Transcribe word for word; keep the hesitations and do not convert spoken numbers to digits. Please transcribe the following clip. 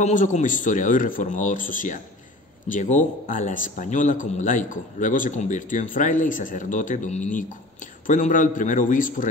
Famoso como historiador y reformador social. Llegó a La Española como laico, luego se convirtió en fraile y sacerdote dominico. Fue nombrado el primer obispo.